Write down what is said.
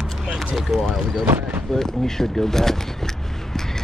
Might take a while to go back, but we should go back.